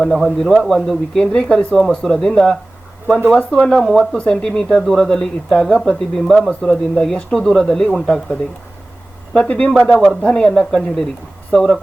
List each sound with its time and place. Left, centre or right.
0.0 s speech: centre
3.8 s speech: centre
4.2 s speech: centre